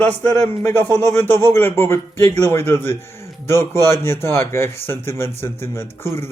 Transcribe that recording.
Blasterem megafonowym to w ogóle byłoby piękne, moi drodzy. Dokładnie tak, ech, sentyment, sentyment, kurde.